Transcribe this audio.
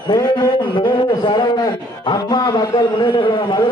மேலும் மேலும் சரவணன் அம்மா மக்கள் முன்னேற்ற கழகம்.